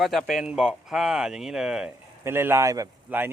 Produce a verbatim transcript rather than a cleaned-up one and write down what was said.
ก็จะเป็นเบาะผ้าอย่างนี้เลย เป็นลายๆแบบลาย